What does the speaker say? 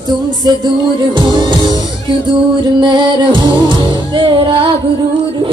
तुमसे दूर हूँ, क्यों दूर मैं रहूँ, तेरा गुरूर।